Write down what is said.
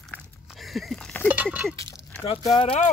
Got that out.